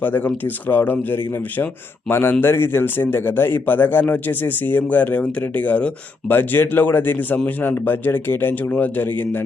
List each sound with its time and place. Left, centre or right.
0.0 s speech: left